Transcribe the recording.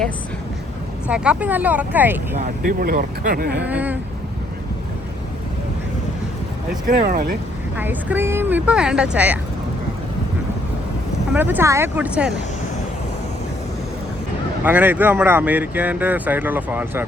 Yes, സക്കാപ്പി നല്ല ഉറക്കായി. അടിപൊളി ഉറക്കാണ്. Ice cream വേണോ അല്ലേ? ഐസ്ക്രീം ഇപ്പൊ വേണ്ട, ചായ. നമ്മളിപ്പോ ചായ കുടിച്ചല്ലേ. അങ്ങനെ ഇത് നമ്മുടെ അമേരിക്കേന്റെ സൈഡിലുള്ള ഫാൾസ്.